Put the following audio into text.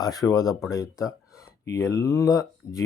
ಆಶೀರ್ವಾದ ಪಡೆಯುತ್ತಾ ಎಲ್ಲ.